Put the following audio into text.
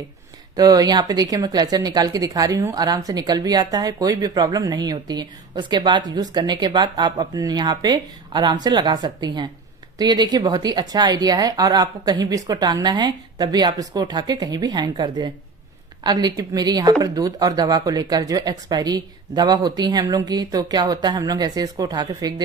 तो यहाँ पे देखिए मैं क्लचर निकाल के दिखा रही हूँ, आराम से निकल भी आता है, कोई भी प्रॉब्लम नहीं होती है। उसके बाद यूज करने के बाद आप अपने यहाँ पे आराम से लगा सकती हैं। तो ये देखिए बहुत ही अच्छा आइडिया है और आपको कहीं भी इसको टांगना है तभी आप इसको उठा के कहीं भी हैंग कर दें। अगली टिप मेरी यहाँ पर दूध और दवा को लेकर, जो एक्सपायरी दवा होती है हम लोग की, तो क्या होता है हम लोग ऐसे इसको उठा के फेंक।